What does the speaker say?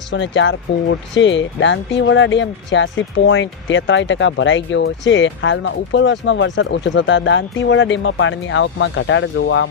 204 ફૂટ છે. દાંતીવાડા ડેમ 86.43% ભરાઈ ગયો છે. હાલમાં ઉપરવાસમાં વરસાદ ઓછો થતાં દાંતીવાડા ડેમમાં પાણીની આવકમાં ઘટાડો જોવા.